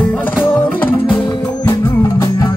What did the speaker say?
Inú mi á.